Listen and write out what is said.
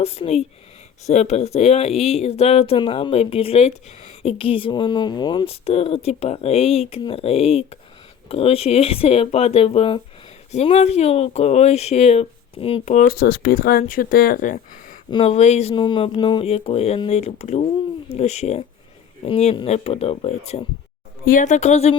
Класний. Все перестає, і зараз за нами біжить якийсь воно монстр, типа Рейк, не Рейк. Коротше, я падав, бо знімав його, коротше, просто Speedrun 4 новий з новим обнов, яку я не люблю. Вообще, мені не подобається. Я так розумію.